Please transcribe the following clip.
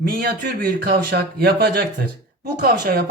Minyatür bir kavşak yapacaktır. Bu kavşağı